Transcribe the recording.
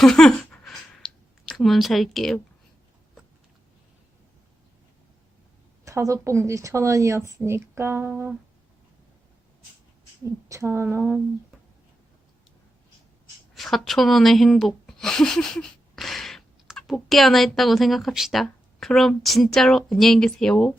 그만 살게요. 5봉지 1,000원이었으니까 2,000원, 4,000원의 행복. 뽑기 하나 했다고 생각합시다. 그럼 진짜로 안녕히 계세요.